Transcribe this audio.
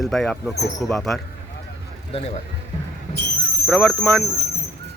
ભાઈ, આપનો ખૂબ ખૂબ આભાર. ધન્યવાદ. પ્રવર્તમાન.